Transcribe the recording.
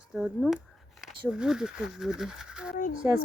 Одну. Що буде, то буде. Зараз.